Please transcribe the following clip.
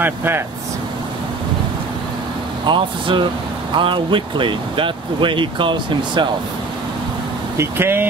My pets, Officer R. Wickley, that's the way he calls himself. He came.